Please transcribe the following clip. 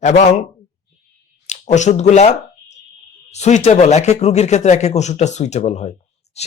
এবং ওষুধগুলা সুইটেবল, এক এক রোগীর ক্ষেত্রে এক এক ওষুধটা সুইটেবল হয়।